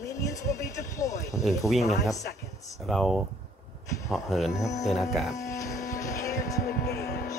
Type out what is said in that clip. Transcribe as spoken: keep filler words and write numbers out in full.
คนอื่นเขาวิ่งกันครับ เรา เหาะเหินครับเดินอากาศ Prepare to engage.